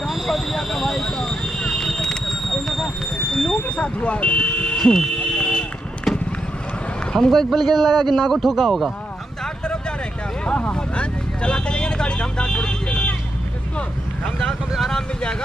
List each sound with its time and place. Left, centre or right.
0.0 s vehicle: centre
1.0 s a sound: centre
1.4 s fireworks: centre
2.5 s a sound: centre
3.6 s speech: left
4.8 s a sound: centre
6.1 s clip-clop: centre
7.2 s speech: centre
7.5 s a man's voice: centre
8.1 s a man's voice: centre
10.4 s vehicle: left
14.9 s vehicle: centre